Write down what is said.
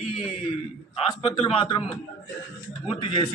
ఈ ఆసుపత్రులు మాత్రం పూర్తి చేసి.